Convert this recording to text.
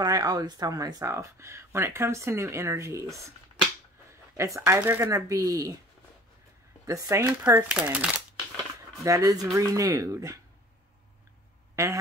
What I always tell myself when it comes to new energies. It's either going to be the same person that is renewed and